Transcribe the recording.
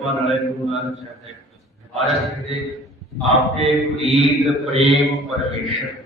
نالے گرو نانک صاحب دا اک مہاراج کہندے، آپے پریت پریم پرمیشر۔